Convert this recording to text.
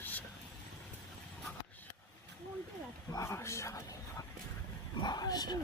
মাশাআল্লাহ।